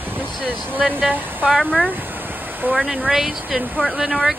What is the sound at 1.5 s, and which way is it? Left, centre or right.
Speech, centre.